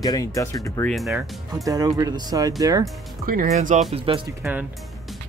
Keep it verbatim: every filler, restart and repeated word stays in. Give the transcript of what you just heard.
Get any dust or debris in there. Put that over to the side there. Clean your hands off as best you can.